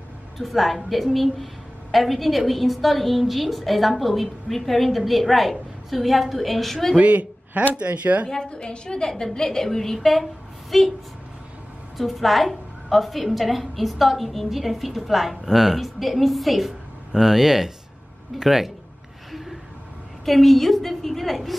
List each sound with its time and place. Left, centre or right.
0.4 s a woman's voice: centre
7.0 s speech: right
8.5 s a woman's voice: left; by 10.9 s centre
12.0 s a woman's voice: centre
20.2 s a woman's voice: centre